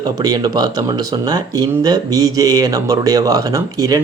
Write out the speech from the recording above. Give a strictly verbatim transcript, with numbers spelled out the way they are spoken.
அப்படி என்று பார்த்தோம்னு சொன்னால், இந்த பிஜேஏ நம்பருடைய வாகனம் இரண்டு.